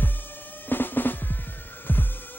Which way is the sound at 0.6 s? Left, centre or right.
Left.